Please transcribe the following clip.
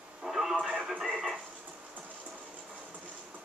Do not hesitate.